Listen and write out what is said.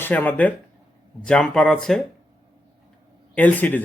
আমাদের জাম্পার আছে, এলসিডি।